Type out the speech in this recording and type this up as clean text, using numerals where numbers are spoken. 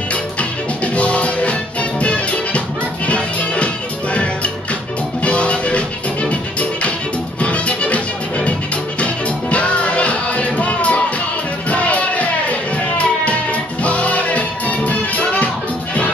(no speech)